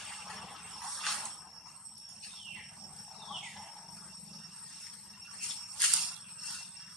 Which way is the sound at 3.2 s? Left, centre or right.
Centre.